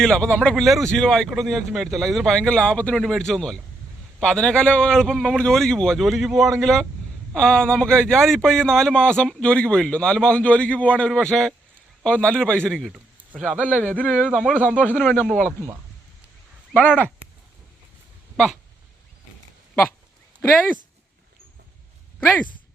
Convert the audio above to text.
അപ്പോൾ നമ്മുടെ പിള്ളേർക്ക് ശീലമായിക്കോട്ടെ എന്ന് വിചാരിച്ച് മേടിച്ചല്ല, ഇതിൽ ഭയങ്കര ലാഭത്തിന് വേണ്ടി മേടിച്ചതൊന്നുമല്ല. അപ്പം അതിനേക്കാൾ എളുപ്പം നമ്മൾ ജോലിക്ക് പോവുക. ജോലിക്ക് പോവുകയാണെങ്കിൽ നമുക്ക് ഞാനിപ്പോൾ ഈ 4 മാസം ജോലിക്ക് പോയില്ലല്ലോ. 4 മാസം ജോലിക്ക് പോവുകയാണെങ്കിൽ ഒരു പക്ഷേ നല്ലൊരു പൈസ എനിക്ക് കിട്ടും. പക്ഷേ അതല്ല, ഇതിൽ നമ്മുടെ സന്തോഷത്തിന് വേണ്ടി നമ്മൾ വളർത്തുന്ന. വാടാ അവിടെ, വാ വാ, ഗ്രേസ് ഗ്രേസ്.